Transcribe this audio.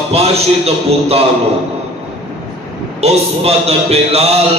پاشي د بوتانو، اوس به د بلال.